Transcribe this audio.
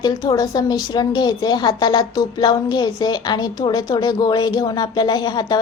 थोडंसं मिश्रण घ्यायचे, हाताला तूप लावून घ्यायचे आणि थोडे थोडे गोळे घेऊन आपल्याला हे हातावर.